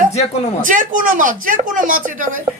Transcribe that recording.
যে কোনো মাছ, যে কোনো মাছ, যে কোনো মাছ এটা।